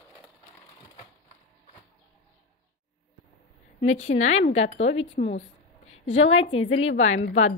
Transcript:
Начинаем готовить мусс. Желатин заливаем водой.